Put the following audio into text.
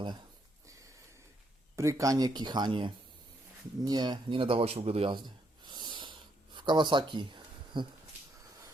Prykanie, kichanie. Nie nadawał się w ogóle do jazdy. W Kawasaki.